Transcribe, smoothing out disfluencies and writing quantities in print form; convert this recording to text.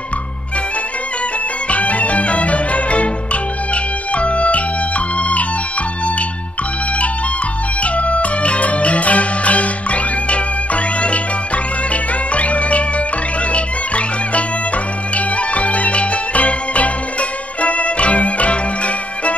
(no speech)